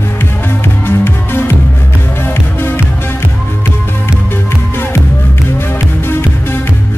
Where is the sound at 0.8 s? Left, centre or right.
Left.